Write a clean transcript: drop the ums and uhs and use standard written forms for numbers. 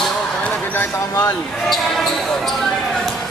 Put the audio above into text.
Tangina, ganyan kita kamahal.